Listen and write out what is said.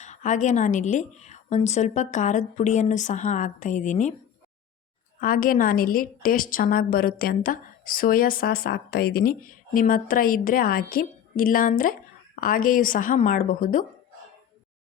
ಹಾಗೆ ನಾನಿಲ್ಲಿ ಒಂದು ಸ್ವಲ್ಪ ಖಾರದ ಪುಡಿಯನ್ನು ಸಹ ಹಾಕ್ತಾಯಿದ್ದೀನಿ. ಹಾಗೆ ನಾನಿಲ್ಲಿ ಟೇಸ್ಟ್ ಚೆನ್ನಾಗಿ ಬರುತ್ತೆ ಅಂತ ಸೋಯಾ ಸಾಸ್ ಹಾಕ್ತಾಯಿದ್ದೀನಿ. ನಿಮ್ಮ ಹತ್ರ ಇದ್ದರೆ ಹಾಕಿ, ಇಲ್ಲಾಂದರೆ ಹಾಗೆಯೂ ಸಹ ಮಾಡಬಹುದು.